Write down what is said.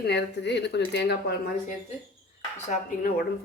நேரத்துக்கு இது கொஞ்சம் தேங்காய் பால் மாதிரி சேர்த்து சாப்பிட்டிங்கன்னா உடம்பு.